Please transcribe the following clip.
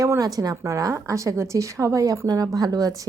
কেমন আছেন আপনারা? আশা করছি সবাই আপনারা ভালো আছেন।